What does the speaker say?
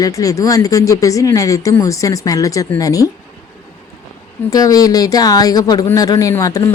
వెళ్ళట్లేదు, అందుకని చెప్పేసి నేను అదైతే మూసాను, స్మెల్ వచ్చేస్తుందని. ఇంకా వీళ్ళైతే హాయిగా పడుకున్నారు. నేను మాత్రం.